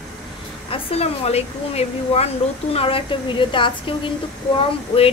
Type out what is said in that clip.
আসসালামু আলাইকুম এভরিওয়ান, নতুন আরও একটা ভিডিওতে আজকেও কিন্তু কম ওয়েট।